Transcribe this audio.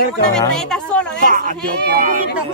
Una metralleta solo de eso.